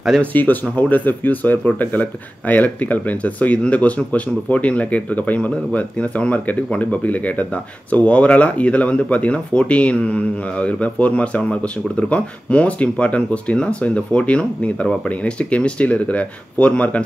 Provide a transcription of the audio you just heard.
அதே மாதிரி C question, how does the fuse wire protect electrical appliances? So இந்த question question number 14 கேட்டிருக்க 5 mark பார்த்தீங்கன்னா 7 மார்க் கேட்டு போன பப்ளிக்கில் கேட்டது தான். ஸோ ஓவராலாக இதில் வந்து பார்த்தீங்கன்னா 14 4 mark 7 mark question கொடுத்துருக்கோம். Most important question தான். ஸோ இந்த 14உம் நீங்கள் தரவா படிங்க. நெக்ஸ்ட் கெமிஸ்ட்ரியில் இருக்கிற 4 மார்க் அண்ட்